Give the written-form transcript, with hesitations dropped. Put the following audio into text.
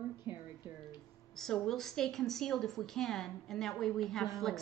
Characters. So we'll stay concealed if we can, and that way we have